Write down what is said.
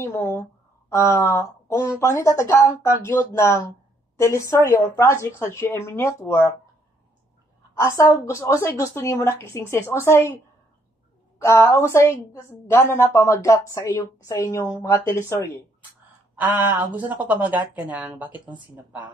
Nimo, kung panitatagaan ka gyud ng teleserye or project sa GMA Network, asa gusto, unsay gusto nimo na kissing scenes, unsay gana na pamagat sa inyong mga teleserye? Ang gusto na ko pamagat ka ng Bakit Kung Sino Pa.